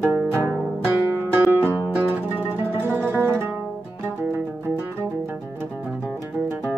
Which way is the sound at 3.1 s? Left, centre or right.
Right.